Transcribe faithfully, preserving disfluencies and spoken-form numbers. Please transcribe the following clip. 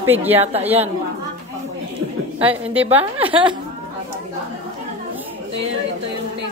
Pig yata yan. Ay, hindi ba? Ito yung, ito yung.